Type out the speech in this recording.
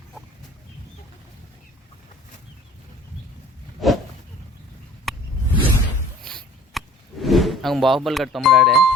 నాకు బాహుబలి గడి తమ్ముడు ఆడే.